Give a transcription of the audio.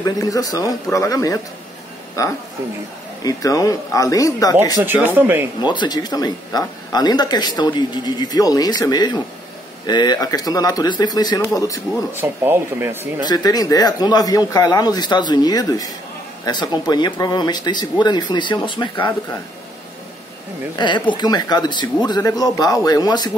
Indenização por alagamento, tá? Entendi. Então, além da questão... Motos antigas também. Motos antigas também, tá? Além da questão de violência mesmo, a questão da natureza está influenciando o valor do seguro. São Paulo também é assim, né? Pra você terem ideia, quando o avião cai lá nos Estados Unidos, essa companhia provavelmente tem seguro, ela influencia o nosso mercado, cara. É mesmo? É, porque o mercado de seguros ele é global, é uma